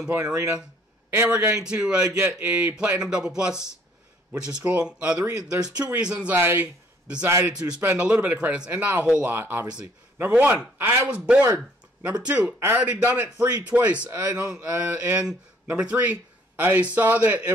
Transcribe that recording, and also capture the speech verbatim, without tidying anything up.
Point Arena. And we're going to uh, get a Platinum Double Plus, which is cool. Uh, the re- there's two reasons I decided to spend a little bit of credits, and not a whole lot, obviously. Number one, I was bored. Number two, I already done it free twice. I don't. Uh, and number three, I saw that it